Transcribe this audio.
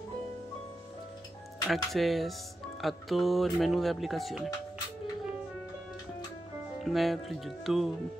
Accedes a todo el menú de aplicaciones. Netflix, YouTube.